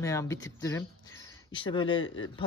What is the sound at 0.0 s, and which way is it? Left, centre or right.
Speech, centre.